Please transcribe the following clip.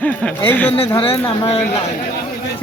এই জন্য ধরেন আমার।